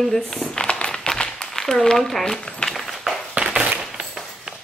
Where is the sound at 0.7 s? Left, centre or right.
Left.